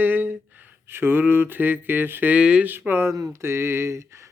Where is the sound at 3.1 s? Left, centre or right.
Right.